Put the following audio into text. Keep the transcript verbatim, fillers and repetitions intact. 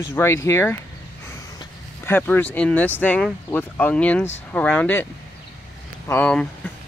Right here. Peppers in this thing with onions around it. Um.